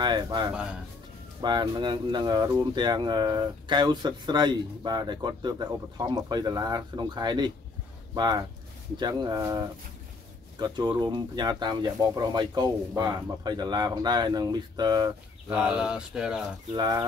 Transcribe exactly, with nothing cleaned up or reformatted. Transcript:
បាទ បាទ បាទនឹងនឹងរួមទាំងកែវសិទ្ធស្រី បាទដែលគាត់ទើបតែឧបត្ថម្ភម្ភៃដុល្លារក្នុងខែនេះបាទអញ្ចឹងគាត់ចូលរួមផ្ញើតាមរយៈបងប្រុសម៉ៃកូបាទម្ភៃដុល្លារផងដែរនិង Mister Lala Stella។ La។